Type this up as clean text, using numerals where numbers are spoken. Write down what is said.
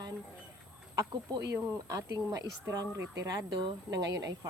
Ako po yung ating maestrang retirado na ngayon ay